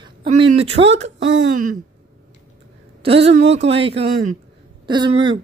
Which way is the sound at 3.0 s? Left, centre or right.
Right.